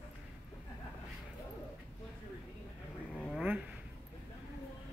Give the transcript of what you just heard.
Alright.